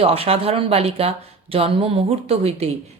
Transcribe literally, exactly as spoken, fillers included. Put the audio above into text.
অসাধারণ বালিকা জন্ম মুহূর্ত হইতেই।